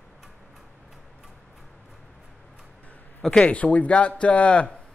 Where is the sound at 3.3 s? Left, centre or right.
Left.